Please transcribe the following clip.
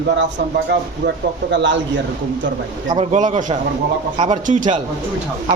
এবার আফসান পাকা পুরো টকটকা লাল গিয়ারের কবুতর ভাই। আবার গলা কষা, আবার গলা কষা, আবার চুইঠাল, চুইঠাল।